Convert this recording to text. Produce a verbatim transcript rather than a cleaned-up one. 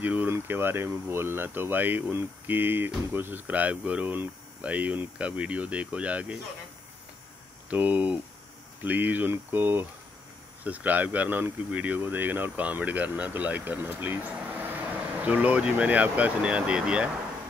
ज़रूर उनके बारे में बोलना। तो भाई उनकी उनको सब्सक्राइब करो, उन भाई उनका वीडियो देखो जाके। तो प्लीज़ उनको सब्सक्राइब करना, उनकी वीडियो को देखना और कमेंट करना, तो लाइक करना प्लीज़। तो लो जी, मैंने आपका स्नेहा दे दिया है।